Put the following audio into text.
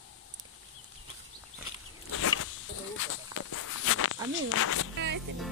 Amigo.